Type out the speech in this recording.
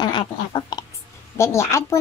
Ang ating f of x. Then, i-add po